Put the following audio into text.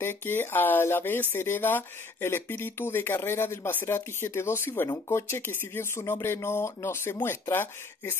Que a la vez hereda el espíritu de carrera del Maserati GT2 y bueno, un coche que si bien su nombre no se muestra, es